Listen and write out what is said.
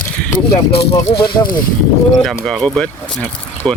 ถุงดำก็ออกบ่เบิดครับนี่ ถุงดำก็ออกบ่เบิดนะครับ